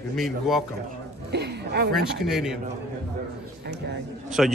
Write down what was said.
It means welcome. French Canadian. Okay. So.